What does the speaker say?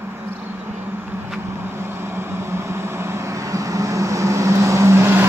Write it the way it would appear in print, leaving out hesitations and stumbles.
(no speech)